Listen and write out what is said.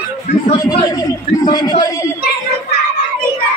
Bisar sai, bisar sai.